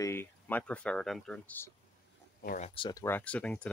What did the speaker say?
My preferred entrance or exit. We're exiting today.